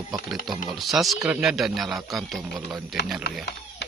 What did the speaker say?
Lupa klik tombol subscribe-nya dan nyalakan tombol loncengnya lur ya.